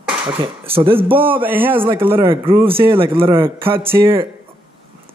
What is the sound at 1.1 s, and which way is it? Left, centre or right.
Speech, centre.